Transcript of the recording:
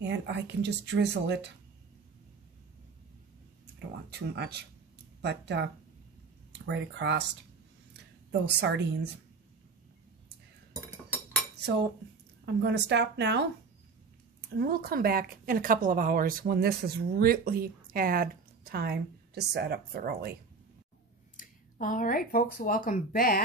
And I can just drizzle it. I don't want too much, but right across those sardines. So I'm going to stop now, and we'll come back in a couple of hours when this has really had time to set up thoroughly. All right, folks, welcome back.